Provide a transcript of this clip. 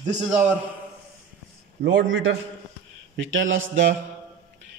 This is our load meter, which tell us the